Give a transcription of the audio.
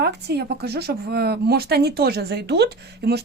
Акции я покажу, чтобы, может, они тоже зайдут, и, может,